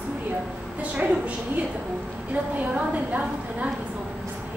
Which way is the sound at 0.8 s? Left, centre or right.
Right.